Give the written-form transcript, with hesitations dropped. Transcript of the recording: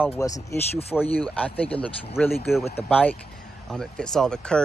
Was an issue for you. I think it looks really good with the bike. It fits all the curves.